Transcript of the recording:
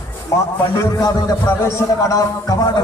വള്ളിയൂർക്കാവിന്റെ പ്രവേശന കവാടം.